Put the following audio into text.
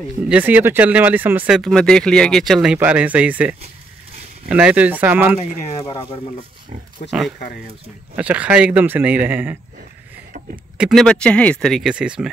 जैसे ये तो चलने वाली समस्या है, तो मैं देख लिया कि चल नहीं पा रहे हैं सही से, नहीं तो सामान नहीं रहे हैं बराबर, मतलब कुछ नहीं खा रहे हैं उसमें। अच्छा, खा एकदम से नहीं रहे हैं। कितने बच्चे हैं इस तरीके से इसमें?